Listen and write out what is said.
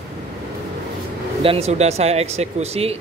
Dan sudah saya eksekusi.